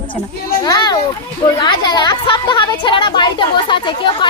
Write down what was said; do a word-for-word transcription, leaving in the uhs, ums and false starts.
হ্যাঁ, ও- আজ এক সপ্তাহ হবে ছেলেরা বাড়িতে বসে আছে, কেউ।